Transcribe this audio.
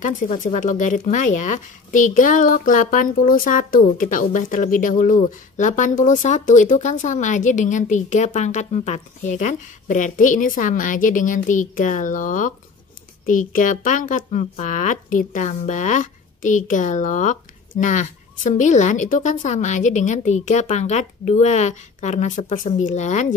Sifat-sifat logaritma ya. 3 log 81, kita ubah terlebih dahulu. 81 itu kan sama aja dengan 3 pangkat 4, ya kan? Berarti ini sama aja dengan 3 log 3 pangkat 4 ditambah 3 log. Nah, 9 itu kan sama aja dengan 3 pangkat 2. Karena 1/9,